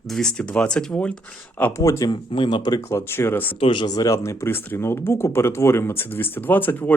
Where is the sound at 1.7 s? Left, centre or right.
Left.